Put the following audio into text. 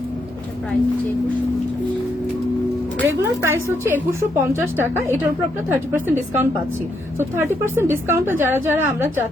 এটা প্রাইস হচ্ছে 2150। Regular price হচ্ছে 2150 টাকা। এটার উপর আপনার 30% ডিসকাউন্ট পাচ্ছি। তো 30% ডিসকাউন্টটা যারা যারা আমরা চাচ্ছি।